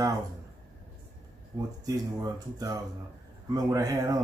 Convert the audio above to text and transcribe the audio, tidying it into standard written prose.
Went to Disney World in 2000. I remember what I had on.